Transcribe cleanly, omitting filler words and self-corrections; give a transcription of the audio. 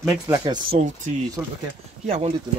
Makes like a salty. Salt, okay. Here I wanted to know.